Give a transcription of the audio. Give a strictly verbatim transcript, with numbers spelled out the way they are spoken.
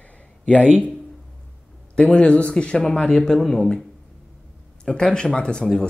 E aí, temos Jesus que chama Maria pelo nome. Eu quero chamar a atenção de vocês.